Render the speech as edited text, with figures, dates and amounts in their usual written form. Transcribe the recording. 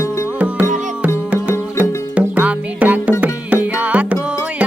আমি ডাক দিয়া কই।